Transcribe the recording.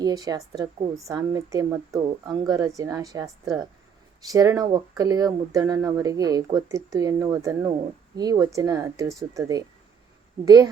ಶಾಸ್ತ್ರಕ್ಕೂ ಸಾಮ್ಯತೆ ಮತ್ತು ಅಂಗರಚನಾಶಾಸ್ತ್ರ ಶರಣ ಒಕ್ಕಲಿಗ ಮುದ್ದಣನವರಿಗೆ ಗೊತ್ತಿತ್ತು ಎನ್ನುವುದನ್ನು ಈ ವಚನ ತಿಳಿಸುತ್ತದೆ. ದೇಹ.